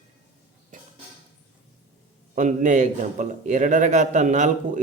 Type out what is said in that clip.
ಒಂದನೇ ಎಕ್ಸಾಂಪಲ್, ಎರಡರ ಘಾತ 4.